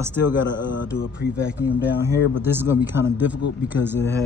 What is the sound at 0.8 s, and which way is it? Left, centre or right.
Mantra, left.